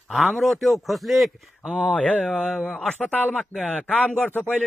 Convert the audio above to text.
हाम्रो त्यो खोस्ले अस्पतालमा काम गर्थ्यो पहिले।